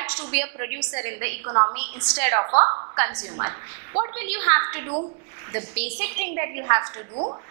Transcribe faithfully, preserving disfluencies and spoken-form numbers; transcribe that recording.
To be a producer in the economy instead of a consumer. What will you have to do? The basic thing that you have to do.